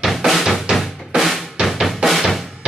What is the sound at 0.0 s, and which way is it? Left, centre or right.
Drum, centre.